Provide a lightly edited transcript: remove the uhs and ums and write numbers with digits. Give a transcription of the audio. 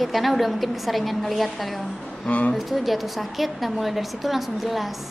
Karena udah mungkin keseringan ngelihat kali Om. Terus itu jatuh sakit, nah mulai dari situ langsung jelas.